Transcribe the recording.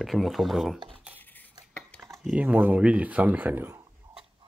Таким вот образом. И можно увидеть сам механизм.